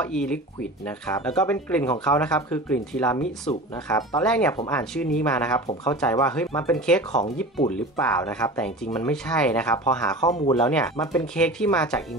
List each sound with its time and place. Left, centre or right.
0.0 s speech: centre
10.3 s speech: centre